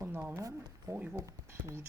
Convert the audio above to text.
나오면 이거.